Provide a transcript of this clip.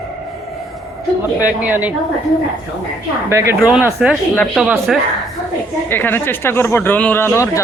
আমার ব্যাগ নিয়ে আনি, ব্যাগে ড্রোন আছে, ল্যাপটপ আছে। এখানে চেষ্টা করব ড্রোন উড়ানোর।